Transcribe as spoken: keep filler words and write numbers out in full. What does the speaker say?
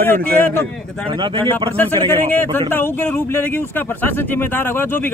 होती है तो धरना प्रदर्शन करेंगे, जनता उग्र रूप ले लेगी, उसका प्रशासन जिम्मेदार होगा जो भी।